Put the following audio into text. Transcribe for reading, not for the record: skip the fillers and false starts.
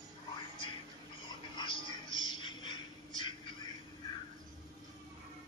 My deep bloodlust is tingling.